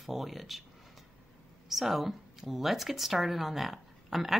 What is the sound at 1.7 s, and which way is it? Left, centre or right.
Speech, centre.